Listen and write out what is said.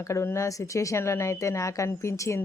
అక్కడ ఉన్న సిచ్యుయేషన్లోనైతే నాకు అనిపించింది.